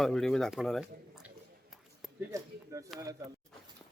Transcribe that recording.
Video मी दाखवणार आहे. ठीक आहे, दर्शनाला चालू.